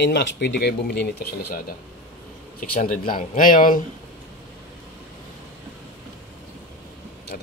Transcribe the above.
NMAX, pwede kayo bumili nito sa Lazada. 600 lang. Ngayon,